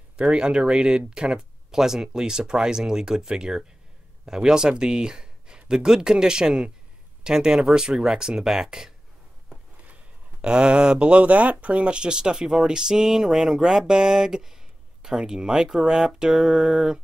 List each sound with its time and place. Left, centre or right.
0.2 s speech: right
10.4 s speech: right